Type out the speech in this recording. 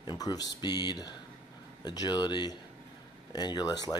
Improve speed, agility, and you're less likely.